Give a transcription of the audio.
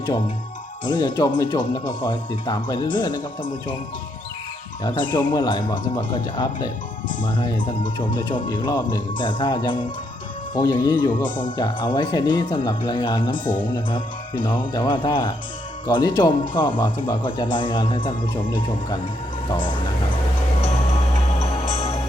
จมหรือจะจมไม่จมนะก็คอยติดตามไปเรื่อยๆนะครับท่านผู้ชม เดี๋ยวถ้าจมเมื่อไหร่บ่าวสมบัติก็จะอัปเดตมาให้ท่านผู้ชมได้ชมอีกรอบหนึ่ง แต่ถ้ายัง คงอย่างนี้อยู่ก็คงจะเอาไว้แค่นี้สำหรับรายงานน้ำโขงนะครับ พี่น้องแต่ว่าถ้าก่อนนี้จมก็บ่าวสมบัติก็จะรายงานให้ท่านผู้ชมได้ชมกันต่อนะครับ